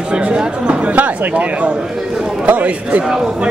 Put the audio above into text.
Hi. It's like, yeah. Oh,